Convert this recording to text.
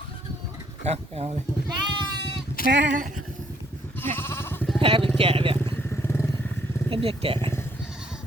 เอาเอาเลย แพะหรือแกะเนี่ย เรียกแกะ